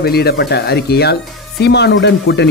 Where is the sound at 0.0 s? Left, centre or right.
Left.